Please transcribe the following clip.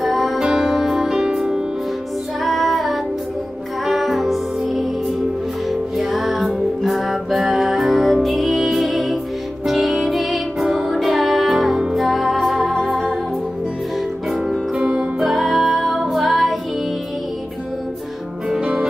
Satu kasih yang abadi, kini ku datang dan ku bawa hidupku.